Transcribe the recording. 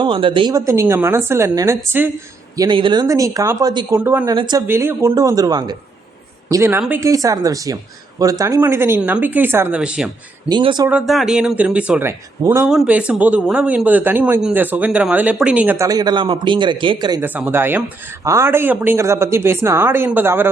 அந்த தெய்வத்தை நீங்கள் மனசில் நினச்சி என்னை இதிலிருந்து நீ காப்பாற்றி கொண்டு வான்னு நினச்சா வெளியே கொண்டு வந்துடுவாங்க. இது நம்பிக்கை சார்ந்த விஷயம், ஒரு தனி மனிதனின் நம்பிக்கை சார்ந்த விஷயம். நீங்கள் சொல்கிறது தான் அடியேனும் திரும்பி சொல்கிறேன். உணவுன்னு பேசும்போது உணவு என்பது தனி மனித சுதந்திரம், அதில் எப்படி நீங்கள் தலையிடலாம் அப்படிங்கிற கேட்குற இந்த சமுதாயம். ஆடை அப்படிங்கிறத பற்றி பேசினா ஆடை என்பது அவர்.